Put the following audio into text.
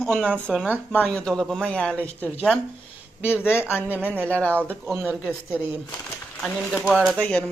Ondan sonra banyo dolabıma yerleştireceğim. Bir de anneme neler aldık onları göstereyim. Annem de bu arada yanımda.